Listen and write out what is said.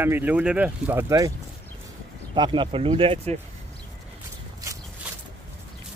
I luleve, vazhdoj pak në për lule eci.